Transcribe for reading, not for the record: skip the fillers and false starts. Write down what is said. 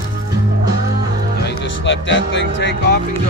Now you just let that thing take off and go.